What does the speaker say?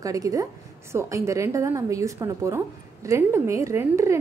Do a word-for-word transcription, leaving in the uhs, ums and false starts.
கிடைக்குது. ஸோ இந்த ரெண்டை தான் நம்ம யூஸ் பண்ண போகிறோம். ரெண்டுமே ரெண்டு ரெண்டு.